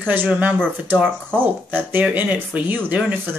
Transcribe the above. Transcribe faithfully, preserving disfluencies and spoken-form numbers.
Because you're a member of a dark cult that they're in it for you. They're in it for